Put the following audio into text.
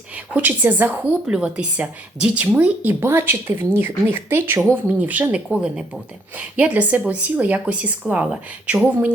Хочеться захоплюватися дітьми і бачити в них те, чого в мені вже ніколи не буде. Я для себе сіла якось і склала, чого в мені.